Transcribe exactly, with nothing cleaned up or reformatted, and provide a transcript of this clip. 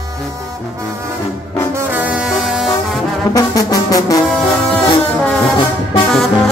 (no speech)